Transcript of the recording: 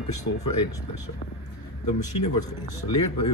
Pistool voor één espresso. De machine wordt geïnstalleerd bij u.